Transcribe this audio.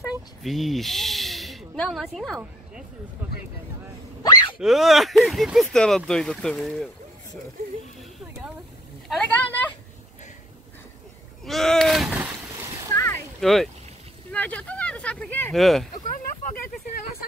Frente. Vixe. Não, não assim não. Ai, que costela doida também. Legal, né? É legal, né? Ai. Pai. Oi. Não adianta nada, sabe por quê? É. Eu quase me afoguei com esse negócio.